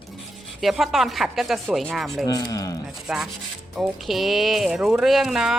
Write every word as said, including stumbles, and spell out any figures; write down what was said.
เดี๋ยวพอตอนขัดก็จะสวยงามเลย อืม นะจ๊ะ โอเค รู้เรื่องเนาะ